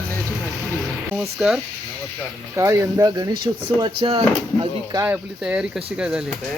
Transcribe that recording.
याची माहिती घेऊया. नमस्कार. नमस्कार. काय यंदा गणेशोत्सवाच्या आधी काय आपली तयारी कशी काय झाली?